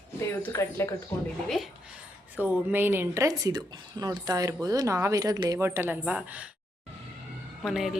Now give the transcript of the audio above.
ದೇವ್ರದ್ದು ಕಟ್ಲೆ ಕಟ್ಕೊಂಡಿದ್ದೀವಿ. So main entrance ಇದು ನೋಡ್ತಾ ಇರ್ಬೋದು. ನಾವಿರೋದು ಲೇಔಟಲ್ಲಲ್ವಾ, ಮನೆಯಲ್ಲಿ.